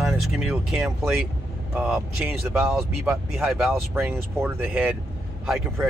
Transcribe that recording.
On it, Screaming Eagle cam plate, changed the valves, Beehive valve springs, ported the head, high compression.